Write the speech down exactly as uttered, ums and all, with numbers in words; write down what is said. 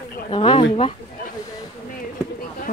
No hyvä.